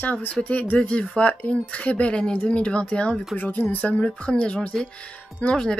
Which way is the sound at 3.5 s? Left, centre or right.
Left.